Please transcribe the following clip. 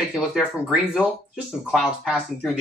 Taking a look there from Greenville, just some clouds passing through.